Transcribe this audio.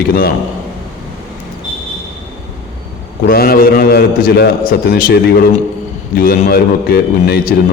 ക്കുന്നതാണ്. ഖുർആൻ അവതരണ കാലത്ത് ചില സത്യനിഷേധികളും ജൂതന്മാരുമൊക്കെ ഉന്നയിച്ചിരുന്ന.